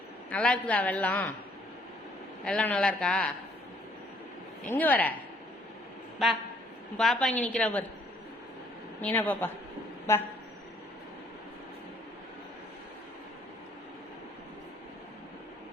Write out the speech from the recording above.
நல்லா இருக்குதா வெள்ளம்? வெள்ளம் நல்லா இருக்கா? எங்கே வர? பா, பாப்பா இங்கே நிற்கிறா பாரு. மீனா பாப்பா, பா.